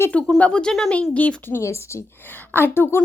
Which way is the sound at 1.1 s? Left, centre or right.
Left.